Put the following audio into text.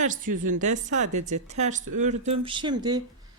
Ters yüzünde sadece ters ördüm. Şimdi